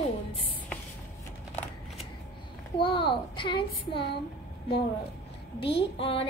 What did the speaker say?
Wow, thanks, Mom. Moral: be honest.